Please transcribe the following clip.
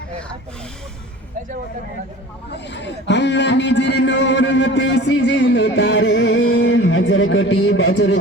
আল্লাহ নিজের নূর হতে সৃজিল তারে, হাজার কোটি বছর।